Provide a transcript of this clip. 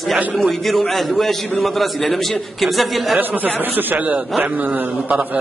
يعلموه، يديروا معاه الواجب المدرسي، لأن ماشي كاين بزاف ديال علاش ما تبحثوش على الدعم من طرف؟